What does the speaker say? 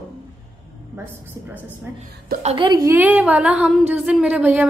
बस उसी प्रोसेस में। तो अगर ये वाला हम जिस दिन मेरे भैया।